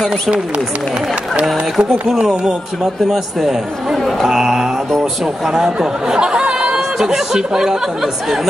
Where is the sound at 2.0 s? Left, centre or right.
Centre.